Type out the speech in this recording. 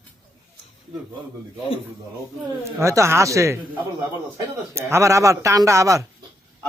হয়তো হাসে। আবার আবার টান্ডা আবার।